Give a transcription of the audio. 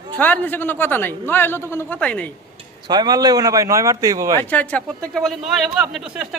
ছয়ের নিচে কোনো কথা নাই, নয় হলো তো কোনো কথাই নেই। ছয় মারলেই না ভাই, নয় মারতেই হইবো ভাই। আচ্ছা আচ্ছা, প্রত্যেকটা বলে নয় হবো, আপনি একটু চেষ্টা।